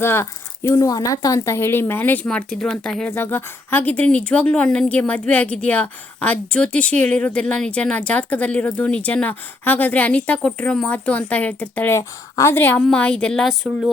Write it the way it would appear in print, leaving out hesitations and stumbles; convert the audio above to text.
ಇವನು ಅನಾಥ ಅಂತ ಹೇಳಿ ಮ್ಯಾನೇಜ್ ಮಾಡ್ತಿದ್ರು ಅಂತ ಹೇಳಿದಾಗ, ಹಾಗಿದ್ರೆ ನಿಜವಾಗ್ಲೂ ಅಣ್ಣನಿಗೆ ಮದುವೆ ಆಗಿದೆಯಾ? ಆ ಜ್ಯೋತಿಷಿ ಹೇಳಿರೋದೆಲ್ಲ ನಿಜನಾ? ಜಾತಕದಲ್ಲಿರೋದು ನಿಜನಾ? ಹಾಗಾದರೆ ಅನಿತಾ ಕೊಟ್ಟಿರೋ ಮಾತು ಅಂತ ಹೇಳ್ತಿರ್ತಾಳೆ. ಆದರೆ ಅಮ್ಮ ಇದೆಲ್ಲ ಸುಳ್ಳು.